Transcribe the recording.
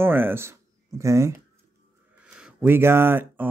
Flores. Okay. We got